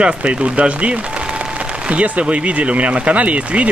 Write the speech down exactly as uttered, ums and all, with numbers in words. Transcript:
Часто идут дожди. Если вы видели, у меня на канале есть видео.